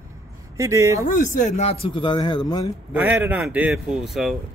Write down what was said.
He did. I really said not to because I didn't have the money. I had it on Deadpool, so.